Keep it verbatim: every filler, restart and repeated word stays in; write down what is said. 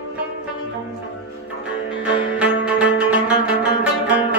(no speech)